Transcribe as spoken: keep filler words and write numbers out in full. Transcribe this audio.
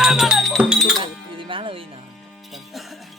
இது மேல வைண்ணா.